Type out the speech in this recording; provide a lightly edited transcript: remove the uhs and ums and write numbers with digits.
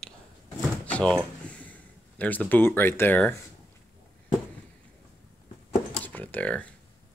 So there's the boot right there. Let's put it there.